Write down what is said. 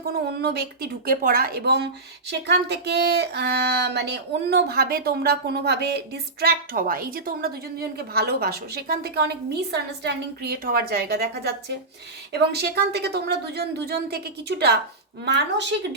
কোনো অন্য ব্যক্তি ঢুকে পড়া এবং সেখান থেকে মানে অন্যভাবে তোমরা কোনোভাবে ডিস্ট্র্যাক্ট হওয়া। এই যে তোমরা দুজন দুজনকে ভালোবাসো, সেখান থেকে অনেক মিসআন্ডারস্ট্যান্ডিং ক্রিয়েট হওয়ার জায়গা দেখা যাচ্ছে এবং সেখান থেকে তোমরা দুজন দুজন থেকে কিছুটা মানসিক।